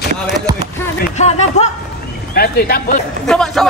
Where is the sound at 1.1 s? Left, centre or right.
Left.